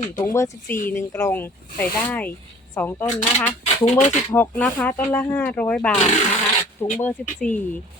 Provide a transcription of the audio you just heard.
ถุงเบอร์14 1กล่องใส่ได้2ต้นนะคะ ถุงเบอร์16นะคะ ต้นละ500 บาทนะคะ ถุงเบอร์14